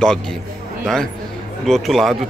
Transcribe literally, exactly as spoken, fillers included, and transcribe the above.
Dog, né? Do outro lado.